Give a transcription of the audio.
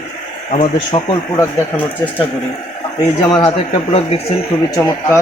আমাদের সকল প্রোডাক্ট দেখানোর চেষ্টা করি। এই যে আমার হাতে একটা প্রোডাক্ট দেখছেন, খুবই চমৎকার।